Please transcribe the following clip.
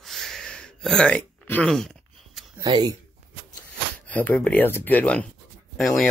All right. I hope everybody has a good one. I only have